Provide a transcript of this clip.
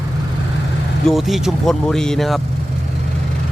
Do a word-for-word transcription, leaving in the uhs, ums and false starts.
อยู่ที่ชุมพลบุรีนะครับ